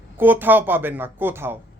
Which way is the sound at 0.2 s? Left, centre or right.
Centre.